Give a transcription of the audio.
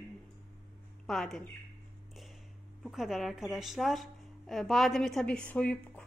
Badem. Bu kadar arkadaşlar. Bademi tabii soyup.